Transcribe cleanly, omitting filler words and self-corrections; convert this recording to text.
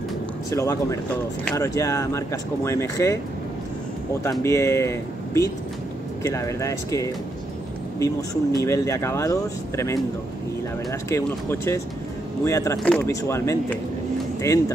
Se lo va a comer todo. Fijaros ya marcas como MG o también BIT, que la verdad es que vimos un nivel de acabados tremendo y la verdad es que unos coches muy atractivos visualmente, te entran.